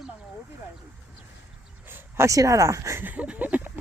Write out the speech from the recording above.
확실하나?